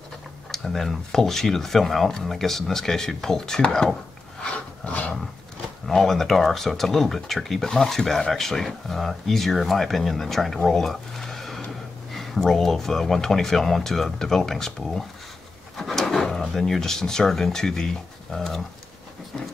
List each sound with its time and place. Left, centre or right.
0.5 s speech: centre
4.4 s a sound: left
5.9 s speech: centre